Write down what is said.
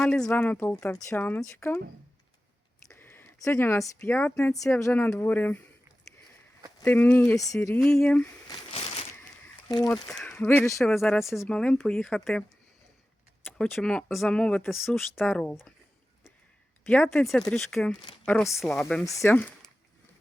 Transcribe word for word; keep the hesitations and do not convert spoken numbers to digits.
З вами Полтавчаночка. Сьогодні у нас п'ятниця, вже на дворі темніє, сіріє. От, вирішили зараз із малим поїхати. Хочемо замовити суш та рол. П'ятниця, трішки розслабимося.